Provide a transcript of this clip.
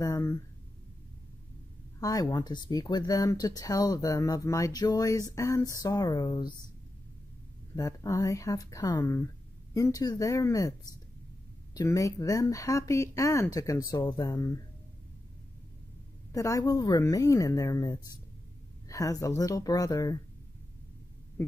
Them. I want to speak with them, to tell them of my joys and sorrows, that I have come into their midst to make them happy and to console them, that I will remain in their midst as a little brother.